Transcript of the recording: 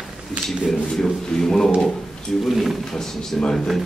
地域の魅力というものを十分に発信してまいりたい。